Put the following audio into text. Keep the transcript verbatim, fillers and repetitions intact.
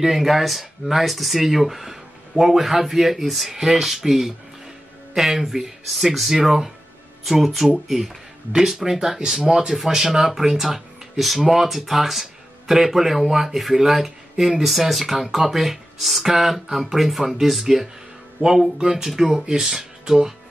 Doing, guys? Nice to see you. What we have here is H P Envy six zero two two E. This printer is multifunctional printer. It's multitask, triple in one if you like, in the sense you can copy, scan and print from this gear. What we're going to do is to